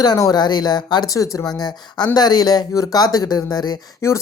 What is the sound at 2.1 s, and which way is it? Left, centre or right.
Speech, left.